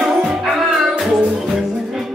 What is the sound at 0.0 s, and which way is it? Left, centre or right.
Music, centre.